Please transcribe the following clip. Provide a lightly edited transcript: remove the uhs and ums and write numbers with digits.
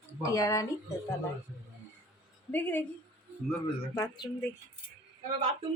টিয়ারানি দোতলায়। দেখি দেখি বাথরুম দেখি। বাথরুম।